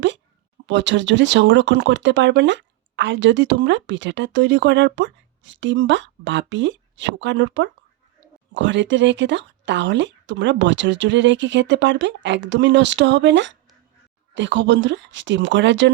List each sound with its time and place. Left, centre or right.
0.7 s speech: right